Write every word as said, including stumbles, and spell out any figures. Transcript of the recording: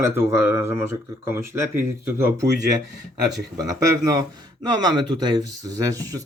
Ale to uważam, że może komuś lepiej to, to pójdzie, raczej chyba na pewno. No mamy tutaj ze.